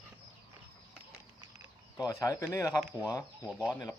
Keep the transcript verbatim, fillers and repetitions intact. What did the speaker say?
ก็ใช้เป็นนี่แหละครับ หัวหัวบอสเนี่ยแหละ